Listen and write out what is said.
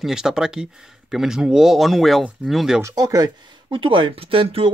Tinha que estar para aqui. Pelo menos no O ou no L. Nenhum deles. Ok. Muito bem. Portanto, eu